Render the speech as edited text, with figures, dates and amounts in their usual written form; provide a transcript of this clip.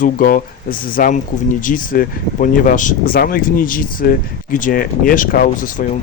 Go z zamku w Niedzicy, ponieważ zamek w Niedzicy, gdzie mieszkał ze swoją